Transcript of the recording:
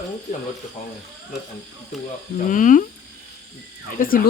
เสื่อมรถเจ้าของเลยรถอันตู้ก็ อืม ก็สิ